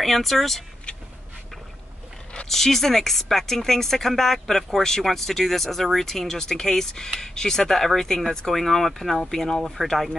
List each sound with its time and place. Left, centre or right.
0.0 s speech: centre
0.9 s vehicle: left
2.4 s speech: centre